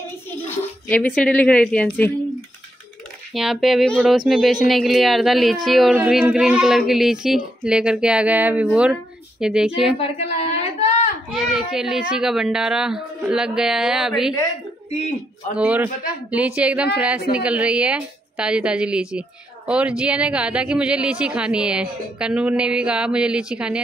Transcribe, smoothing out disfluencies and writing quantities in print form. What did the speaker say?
ABCD लिख रही थी अंशी। यहाँ पे अभी पड़ोस में बेचने के लिए आधा लीची और green green colour की लीची लेकर के आ गया है विभोर। ये देखिए, ये देखिए लीची का भंडारा लग गया है अभी, और लीची एकदम फ्रेश निकल रही है, ताज़ी ताज़ी लीची। और जिया ने कहा था कि मुझे लीची खानी है, कन्नू ने भी कहा मुझे लीची खानी है।